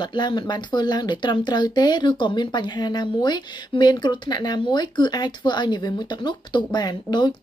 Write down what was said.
ឡើងមិនបានធ្វើឡើងដោយត្រឹមត្រូវទេឬក៏មានបញ្ហាណាមួយមានគ្រោះថ្នាក់ណាមួយគឺអាចធ្វើឲ្យនាវាមុជទឹកនោះផ្ទុះបានដូច។